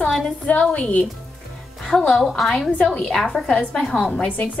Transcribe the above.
One is Zoe. Hello, I'm Zoe. Africa is my home. My